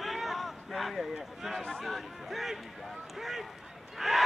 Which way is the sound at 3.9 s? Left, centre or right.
Centre.